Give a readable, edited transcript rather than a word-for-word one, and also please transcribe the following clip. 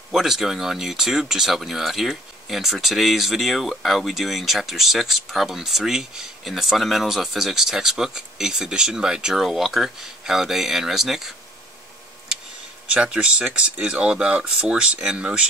What is going on YouTube? Just helping you out here. And for today's video, I will be doing Chapter 6, Problem 3 in the Fundamentals of Physics textbook, 8th edition by Jearl Walker, Halliday, and Resnick. Chapter 6 is all about force and motion.